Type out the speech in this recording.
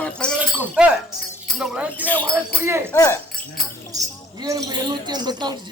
பெண்களுக்கும் இந்த உலகத்திலே வாழக்கூடிய 784.